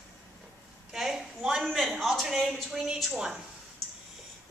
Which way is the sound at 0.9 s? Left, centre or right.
Centre.